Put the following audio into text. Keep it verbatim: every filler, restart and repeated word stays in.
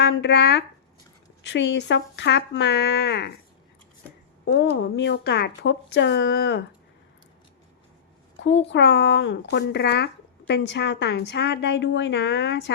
ความรัก Three of Cup มา โอ้ มีโอกาสพบเจอ คู่ครอง คนรักเป็นชาวต่างชาติได้ด้วยนะ